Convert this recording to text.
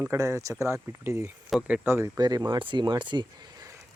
ಒಂದು ಕಡೆ ಚಕ್ರ ಹಾಕಿ ಬಿಟ್ಬಿಟ್ಟಿದ್ದೀವಿ. ಕೆಟ್ಟೋಗಿ ರಿಪೇರಿ ಮಾಡಿಸಿ ಮಾಡಿಸಿ.